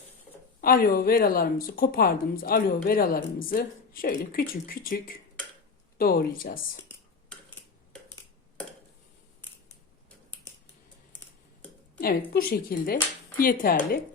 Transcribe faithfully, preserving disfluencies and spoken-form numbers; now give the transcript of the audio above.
Aloe veralarımızı, kopardığımız aloe veralarımızı şöyle küçük küçük doğrayacağız. Evet, bu şekilde yeterli.